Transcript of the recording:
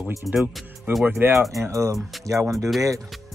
We can do. We'll work it out, and y'all want to do that?